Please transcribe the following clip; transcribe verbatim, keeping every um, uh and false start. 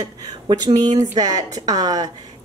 Which means that uh,